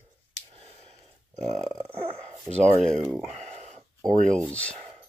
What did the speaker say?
Rosario, Orioles.